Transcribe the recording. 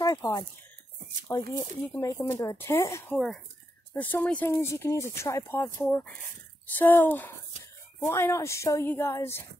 Tripod. Like, you can make them into a tent, or there's so many things you can use a tripod for. So why not show you guys?